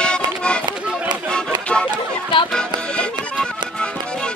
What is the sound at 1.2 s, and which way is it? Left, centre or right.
Music, centre.